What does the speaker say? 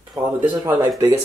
This is probably my biggest